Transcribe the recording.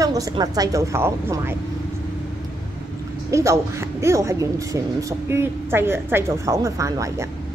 個食物製造廠同埋呢度係完全唔屬於製造廠嘅範圍嘅。